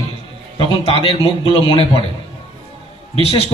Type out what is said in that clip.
তখন তাদের মুখগুলো মনে পড়ে। বিশেষ।